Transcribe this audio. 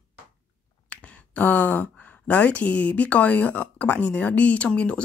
Đấy thì Bitcoin các bạn nhìn thấy nó đi trong biên độ.